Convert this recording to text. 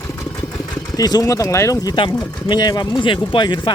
ที่สูงก็ต้องไหลลงที่ต่ำครับไม่ใช่ว่ามึงเสียกูปล่อยขึ้นฟ้า